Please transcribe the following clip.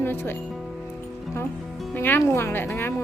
Nor cuotv. Naaiv ngav muangx laaix, naaiv ngav muangx.